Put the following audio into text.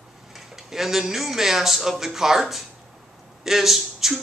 And the new mass of the cart is